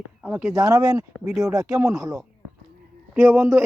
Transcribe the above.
আমাকে জানাবেন ভিডিওটা কেমন হলো। প্রিয় বন্ধু।